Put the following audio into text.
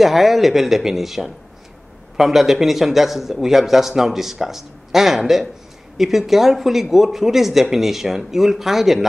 A higher level definition from the definition that we have just now discussed. And if you carefully go through this definition, you will find a